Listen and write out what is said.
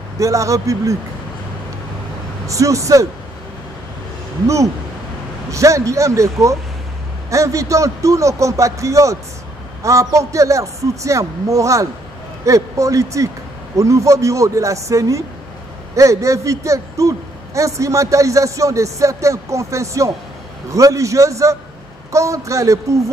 De la République. Sur ce, nous, jeunes du MDCO, invitons tous nos compatriotes à apporter leur soutien moral et politique au nouveau bureau de la CENI et d'éviter toute instrumentalisation de certaines confessions religieuses contre le pouvoir.